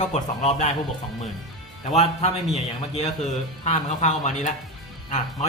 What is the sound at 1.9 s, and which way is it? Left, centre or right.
A man's voice, left.